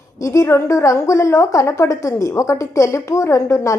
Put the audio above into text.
ఇది రెండు రంగులలో కనపడుతుంది. ఒకటి తెలుపు, రెండు.